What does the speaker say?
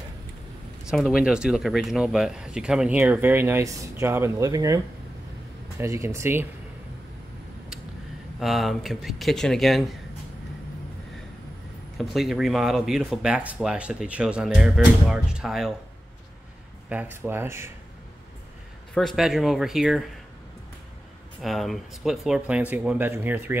Some of the windows do look original, but as you come in here, very nice job in the living room, as you can see. Kitchen again, completely remodeled. Beautiful backsplash that they chose on there. Very large tile backsplash. First bedroom over here. Split floor plans. You get one bedroom here, three.